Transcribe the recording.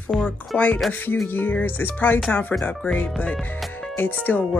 For quite a few years. It's probably time for an upgrade, but it still works.